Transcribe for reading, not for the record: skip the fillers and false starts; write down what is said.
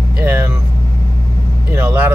And, you know, a lot